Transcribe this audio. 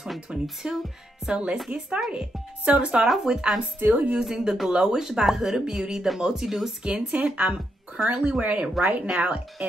2022. So let's get started. So to start off with, I'm still using the Glowish by Huda Beauty, the Multidew Skin Tint. I'm currently wearing it right now, and